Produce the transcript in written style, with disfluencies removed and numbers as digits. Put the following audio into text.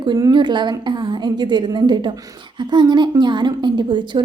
കുഞ്ഞുരുളവൻ എനിക്ക് തരുന്നുണ്ട് കേട്ടോ. അപ്പോൾ അങ്ങനെ ഞാനും എന്റെ പൊതിച്ചോറ്.